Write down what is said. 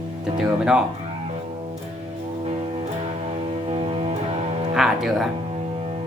จะเจอไหมเนาะ เจอฮะ